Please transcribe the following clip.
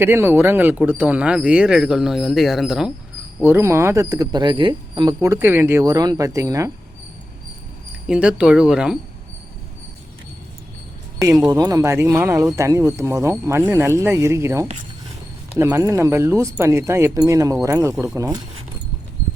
அடிக்கடி நம்ம உரங்கள் கொடுத்தோம்னா வேரழுகல் நோய் வந்து இறந்துடும். ஒரு மாதத்துக்கு பிறகு நம்ம கொடுக்க வேண்டிய உரம்னு பார்த்திங்கன்னா இந்த தொழு உரம். செய்யும் போதும் நம்ம அதிகமான அளவு தண்ணி ஊற்றும் போதும் மண் நல்லா இறுகிடும். இந்த மண் நம்ம லூஸ் பண்ணிட்டு தான் எப்பவுமே நம்ம உரங்கள் கொடுக்கணும்.